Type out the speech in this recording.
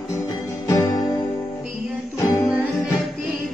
पिया तू।